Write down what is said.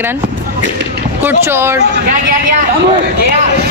Good shot.